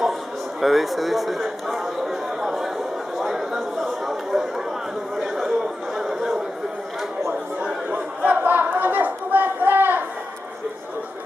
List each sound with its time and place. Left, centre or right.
0.6 s a man's voice: centre
3.2 s chatter: centre
7.6 s chatter: right